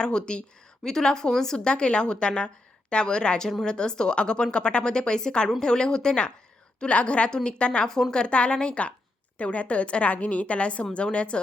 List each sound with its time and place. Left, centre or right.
0.0 s a woman's voice: left
1.5 s a woman's voice: left